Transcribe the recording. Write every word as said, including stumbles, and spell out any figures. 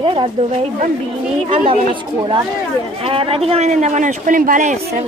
Era dove i bambini andavano a scuola. Eh, praticamente andavano a scuola in palestra.